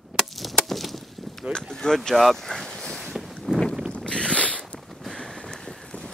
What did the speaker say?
Good job.